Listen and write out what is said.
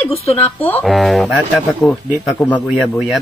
Gusto na ako. Bata pa ko, di pa ko mag-uyab-uyab.